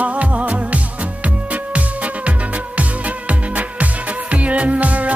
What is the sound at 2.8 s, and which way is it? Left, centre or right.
Music, right.